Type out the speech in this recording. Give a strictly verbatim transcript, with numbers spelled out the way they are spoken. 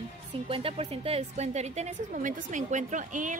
cincuenta por ciento de descuento. Ahorita en esos momentos me encuentro en